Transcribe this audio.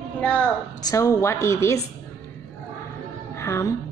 No. So what is this? Ham.